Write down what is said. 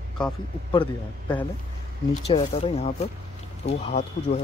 काफ़ी ऊपर दिया है, पहले नीचे रहता था यहाँ पर, तो वो हाथ को जो है।